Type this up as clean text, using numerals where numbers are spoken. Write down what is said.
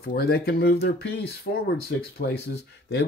Before they can move their piece forward 6 places, they